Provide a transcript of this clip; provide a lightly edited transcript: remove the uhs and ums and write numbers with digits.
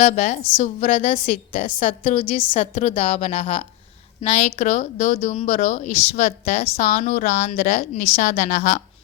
சுலப சுவ்ரத சித்த சத்ருஜி சத்ருதாபனஹ நைக்ரோ தோதும்பரோ இஸ்வத்த சானுராந்திர நிஷாதனஹ.